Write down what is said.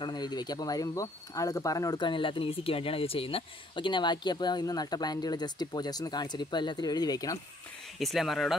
എഴുതി വയ്ക്കുക. അപ്പോൾ വരുമ്പോൾ ആൾക്ക് പറഞ്ഞു കൊടുക്കാൻ എല്ലാത്തിനും ഈസിക്ക് വേണ്ടിയാണ് ഇത് ചെയ്യുന്നത്. ഓക്കെ, ഞാൻ ബാക്കി അപ്പോൾ ഇന്ന് നട്ട പ്ലാന്റുകൾ ജസ്റ്റ് ഒന്ന് കാണിച്ചിട്ട് ഇപ്പോൾ എല്ലാത്തിലും എഴുതി വെക്കണം. ഇസ്ലാം മറോട.